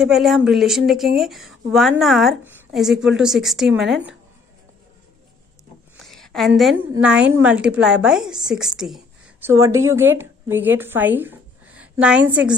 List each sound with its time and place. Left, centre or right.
0.0 s a woman's voice: centre
5.9 s a sound: centre
6.9 s a woman's voice: centre